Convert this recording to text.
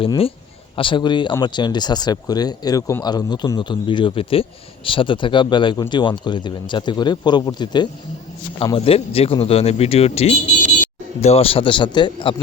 করেননি, আশা করি আমার চ্যানেলটি সাবস্ক্রাইব করে এরকম আরও নতুন নতুন ভিডিও পেতে সাথে থাকা বেল আইকনটি অন করে দেবেন, যাতে করে পরবর্তীতে আমাদের যে কোনো ধরনের ভিডিওটি দেওয়ার সাথে সাথে আপনি।